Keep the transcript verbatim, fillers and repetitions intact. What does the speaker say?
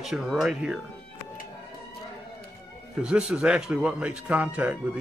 Right here, because this is actually what makes contact with the